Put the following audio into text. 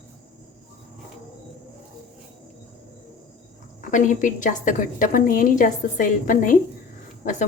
आपण हे पीठ जास्त घट्ट पण नाही आणि जास्त सैल पण नाही, असं.